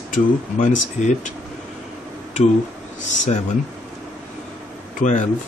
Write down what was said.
2 minus 8 2 7 12.